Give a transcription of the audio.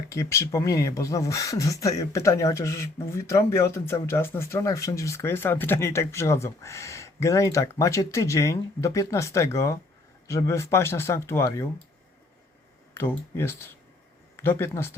Takie przypomnienie, bo znowu dostaję pytania, chociaż już mówi, trąbię o tym cały czas, na stronach wszędzie wszystko jest, ale pytania i tak przychodzą. Generalnie tak, macie tydzień do 15, żeby wpaść na sanktuarium. Tu jest do 15.